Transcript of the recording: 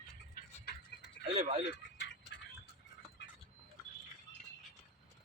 அதிலே.